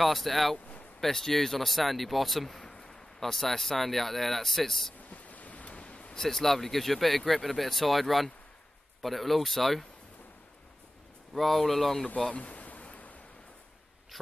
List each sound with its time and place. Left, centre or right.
0.0 s speech: centre
2.7 s a sound: centre
3.2 s speech: centre
5.1 s a sound: left
6.1 s speech: centre
11.3 s speech: centre
12.3 s a sound: left
12.8 s waves: left
14.1 s speech: centre